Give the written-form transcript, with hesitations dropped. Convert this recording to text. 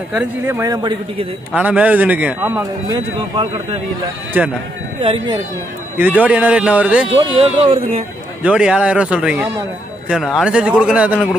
கரிஞ்சிலே மயிலம்பாடி குட்டிக்குது. ஆனால் மேவுதுனுக்குங்க. ஆமாங்க, இது மேய்ஞ்சுக்கும், பால் கடை தேவையில்லை. சரிண்ணா. இது அருமையாக இருக்குங்க. இது ஜோடி என்ன ரேட்ண்ணா வருது? ஜோடி 7 ரூபா வருதுங்க. ஜோடி 7000 ரூபா சொல்கிறீங்க. ஆமாங்க. சரிண்ணா, அனுசரித்து கொடுக்கணும், எத்தனை?